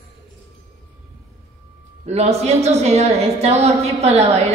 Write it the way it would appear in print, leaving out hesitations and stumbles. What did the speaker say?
Lo siento, señor, estamos aquí para bailar.